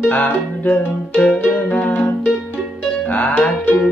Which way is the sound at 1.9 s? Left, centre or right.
Left.